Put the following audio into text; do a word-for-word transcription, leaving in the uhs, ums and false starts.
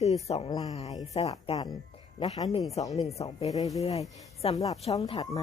คือ สอง ลายสลับกันนะคะ หนึ่ง สอง หนึ่ง สอง ไปเรื่อยๆสำหรับช่องถัดมา